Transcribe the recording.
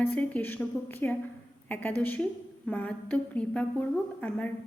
মাসের কৃষ্ণপক্ষিয়া একাদশী মাহাত্ম্য কৃপাপূর্বক আমার।